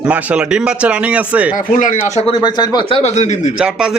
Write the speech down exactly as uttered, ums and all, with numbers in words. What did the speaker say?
মাশাআল্লাহ, ডিম বাচ্চা রানিং আছে? হ্যাঁ, ফুল রানিং। আশা করি ভাই চার পাঁচ চার পাঁচ দিন ডিম দিবে। চার পাঁচ।